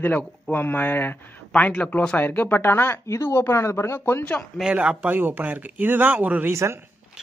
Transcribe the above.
இதில் பாயிண்டில் க்ளோஸ் ஆகிருக்கு. பட் ஆனால் இது ஓப்பன் ஆனது பாருங்கள், கொஞ்சம் மேலே அப்பாகி ஓப்பன் ஆகிருக்கு. இதுதான் ஒரு ரீசன்.